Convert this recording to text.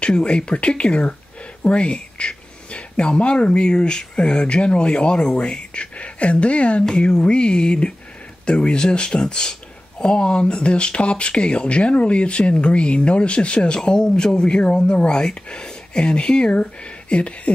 to a particular range. Now, modern meters generally autorange. And then you read the resistance on this top scale. Generally, it's in green. Notice it says ohms over here on the right, and here it